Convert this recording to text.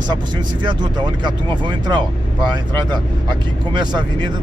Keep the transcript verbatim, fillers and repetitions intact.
Passar por cima desse viaduto, aonde que a turma vão entrar, ó. Pra entrada aqui começa a avenida.